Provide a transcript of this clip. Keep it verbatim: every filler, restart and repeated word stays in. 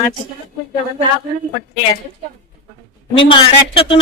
पट्टे आहे. मी महाराष्ट्रातून.